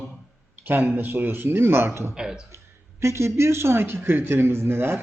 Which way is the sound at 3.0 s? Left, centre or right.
Right.